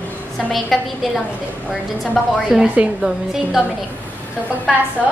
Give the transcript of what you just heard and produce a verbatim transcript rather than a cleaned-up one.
Sa may Cavite lang din. Or dyan sa Bacoor. Sa may Saint Dominic. Saint Dominic. So, pagpasok,